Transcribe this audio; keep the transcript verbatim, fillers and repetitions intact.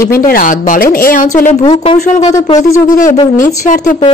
ইবনে রাওয়াত বলেন, এই অঞ্চলে ভূকৌশলগত প্রতিযোগিতা এবং নিজ স্বার্থে।